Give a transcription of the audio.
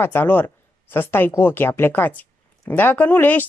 Fața lor, să stai cu ochii aplecați. Dacă nu le ești